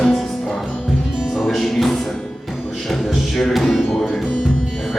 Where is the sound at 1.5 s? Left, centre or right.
Centre.